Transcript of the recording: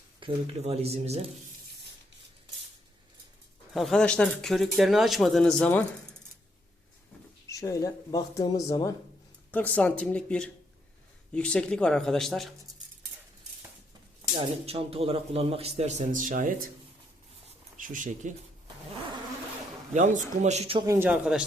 Körüklü valizimizin. Arkadaşlar, körüklerini açmadığınız zaman şöyle baktığımız zaman 40 santimlik bir yükseklik var arkadaşlar. Yani çanta olarak kullanmak isterseniz şayet şu şekil. Yalnız kumaşı çok ince arkadaşlar.